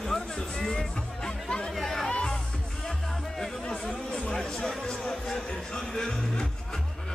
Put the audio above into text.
Tenemos saludos para el Choco, el Ander.